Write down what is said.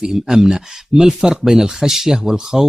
أمنا. ما الفرق بين الخشية والخوف؟